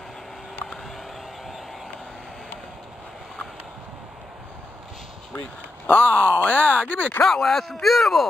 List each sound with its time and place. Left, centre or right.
5.9 s speech: left
7.2 s speech: centre